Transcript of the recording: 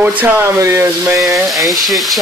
What time it is, man. Ain't shit changed.